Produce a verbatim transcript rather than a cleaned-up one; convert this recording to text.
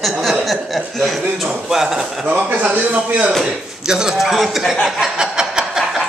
Ándale. Chupa. Nomás que salir no pida, güey. Ya se los pregunté.